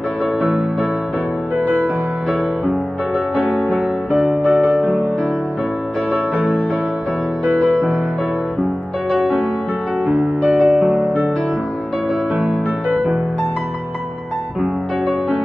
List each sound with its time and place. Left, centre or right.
4.1 s music: right
6.1 s music: centre
7.5 s music: centre
10.0 s music: right
10.4 s music: centre